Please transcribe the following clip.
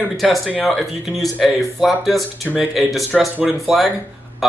Going to be testing out if you can use a flap disc to make a distressed wooden flag.